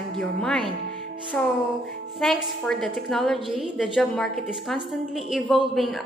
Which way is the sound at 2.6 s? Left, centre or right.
Centre.